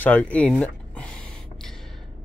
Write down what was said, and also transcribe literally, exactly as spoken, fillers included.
So in.